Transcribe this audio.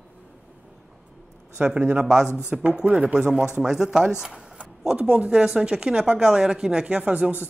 Você vai prender na base do CPU cooler, depois eu mostro mais detalhes. Outro ponto interessante aqui, né, pra galera aqui, né, que quer fazer um sistema